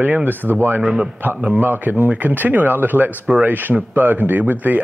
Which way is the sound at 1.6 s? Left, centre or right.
Right.